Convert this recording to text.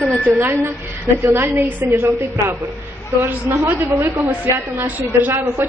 Національний синьо-жовтий прапор. Тож з нагоди великого свята нашої держави хочу.